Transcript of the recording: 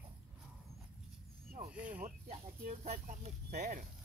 នោះគេរត់តាក់តែជើងខ្លាចកាត់មុខស្រែ។